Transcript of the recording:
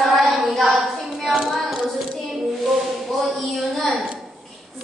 입니다. 팀명은 우수팀이고 이유는.